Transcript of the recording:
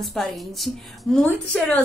Transparente, muito cheirosinho.